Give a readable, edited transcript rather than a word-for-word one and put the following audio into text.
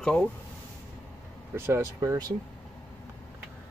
Code for size comparison.